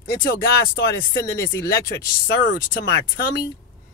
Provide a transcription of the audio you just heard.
Until God started sending this electric surge to my tummy.